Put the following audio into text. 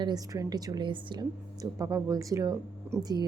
রেস্টুরেন্টে চলে এসেছিলাম। তো পাপা বলছিল যে।